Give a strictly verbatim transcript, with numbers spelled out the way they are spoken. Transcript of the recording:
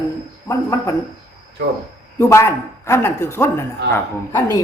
มันมันเป็น ชน อยู่บ้านคันนั้นถือส้นนั่นน่ะ ครับผม คันนี้